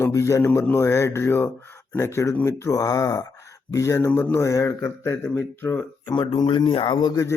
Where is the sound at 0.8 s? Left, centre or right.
Left.